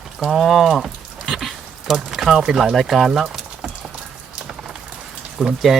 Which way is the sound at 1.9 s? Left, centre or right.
Centre.